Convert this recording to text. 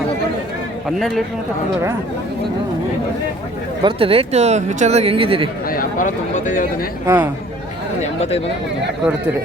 12 litre ಮಟ್ಟ ಕೊಡೋರಾ? ಬರ್ತೀರಿ. Rate ವಿಚಾರದಾಗ ಹೆಂಗಿದ್ದೀರಿ? ವ್ಯಾಪಾರ 95 ಹೇಳ್ತಾನೆ. 85 ಬಂದ್ರೆ ಕೊಡ್ತೀನಿ. ಕೊಡ್ತೀರಿ.